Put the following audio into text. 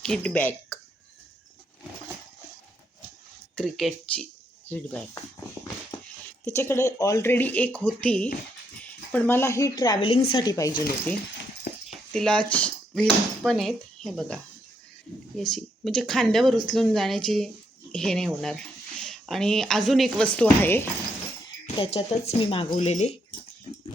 Kit bag, क्रिकेटची kit bag. त्याच्याकडे already एक होती, पण मला ही ट्रॅव्हलिंगसाठी पाहिजे होती. तिला व्हील पण आहेत. हे बघा, अशी म्हणजे खांद्यावर उचलून जाण्याची हे नाही होणार. आणि अजून एक वस्तू आहे, त्याच्यातच मी मागवलेली.